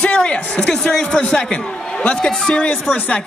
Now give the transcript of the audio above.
Serious. Let's get serious for a second. Let's get serious for a second.